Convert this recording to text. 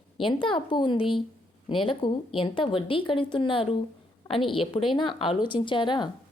ఎంత అప్పు ఉంది? నెలకు ఎంత వడ్డీ కడుతున్నారు అని ఎప్పుడైనా ఆలోచించారా?